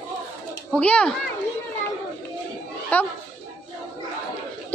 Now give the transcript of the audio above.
हो गया तब।